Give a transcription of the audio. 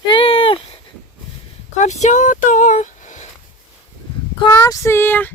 Кавсято! Кавси!